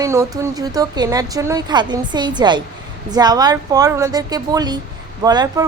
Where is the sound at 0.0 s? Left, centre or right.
Centre.